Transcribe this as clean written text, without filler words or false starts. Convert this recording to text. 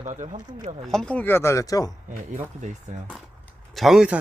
맞아요. 환풍기가 달려. 환풍기가 달렸죠? 예, 이렇게 돼 있어요. 장의사.